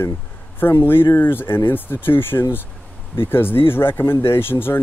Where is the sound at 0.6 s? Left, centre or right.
Left.